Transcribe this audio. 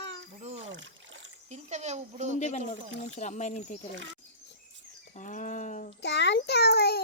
ಬಿಡು, ತಿಂತವೆ ಅವು ಬಿಡು. ಮುಂದೆ ಬಂದು ನೋಡು, ಇನ್ನೊಂಚೂರು ಅಮ್ಮ ನಿಂತೈತಲ್ಲ.